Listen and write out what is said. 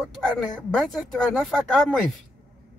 Utwane, budget wanafakamo ifi.